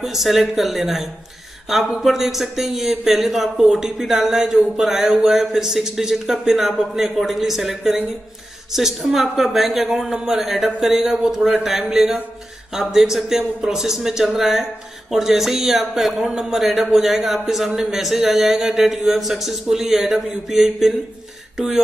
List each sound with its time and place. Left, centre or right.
0.0 s speech: centre